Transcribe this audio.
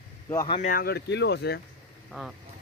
જો સામે આગળ કિલ્લો છે. હા.